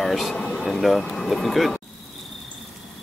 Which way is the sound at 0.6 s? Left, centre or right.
Centre.